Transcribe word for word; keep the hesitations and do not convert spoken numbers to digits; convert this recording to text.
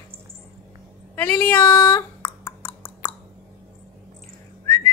Alilia.